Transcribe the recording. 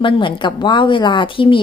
มันเหมือนกับว่าเวลาที่มี